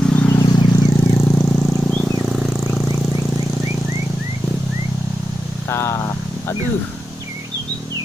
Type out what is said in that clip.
Tah, aduh.